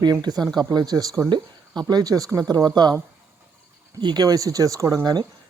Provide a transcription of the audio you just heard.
PM కిసాన్కి apply చేసుకోండి. Apply చేసుకున్న తర్వాత ఈకేవైసీ చేసుకోవడం కానీ.